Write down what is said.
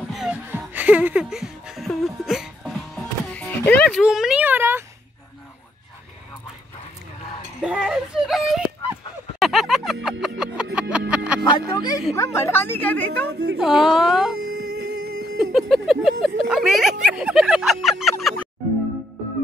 इसमें जूम नहीं हो रहा। भैंस गई, हद हो गई, मैं मना नहीं कर रही तो। हाँ। मेरे।